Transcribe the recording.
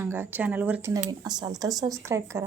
सांगा. चॅनलवरती नवीन असाल तर सबस्क्राईब करा.